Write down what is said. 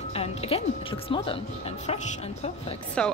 And again, it looks modern and fresh and perfect. So